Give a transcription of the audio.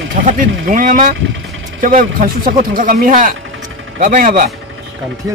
Chakate dongengama? Coba kansulsako tangka gamiha. Ga·baengaba.